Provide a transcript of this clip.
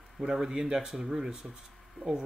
Whatever the index of the root is. So it's over.